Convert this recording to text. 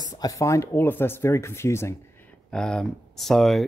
I find all of this very confusing. So